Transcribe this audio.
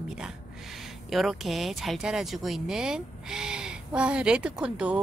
이렇게 잘 자라주고 있는, 와, 레드콘도.